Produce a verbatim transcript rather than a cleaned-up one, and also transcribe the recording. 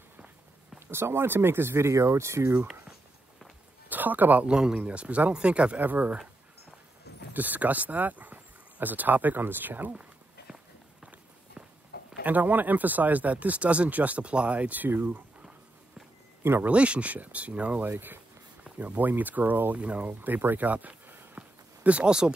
So I wanted to make this video to talk about loneliness because I don't think I've ever discussed that as a topic on this channel. And I want to emphasize that this doesn't just apply to, you know, relationships, you know, like, you know, boy meets girl, you know, they break up. This also